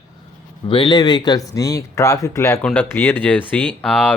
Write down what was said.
వెళ్ళే వెహికల్స్ని ట్రాఫిక్ లేకుండా క్లియర్ చేసి ఆ.